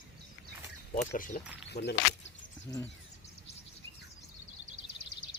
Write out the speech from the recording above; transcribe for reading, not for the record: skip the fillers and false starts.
Pause करशील हा? बंद नको.